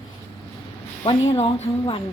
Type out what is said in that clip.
วันนี้ร้องทั้งวัน